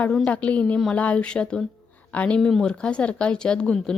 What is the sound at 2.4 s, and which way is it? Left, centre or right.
Speech, centre.